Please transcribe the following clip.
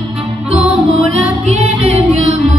Como la tiene mi amor.